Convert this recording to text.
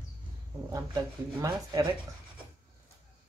Mu ànd ak maase rek.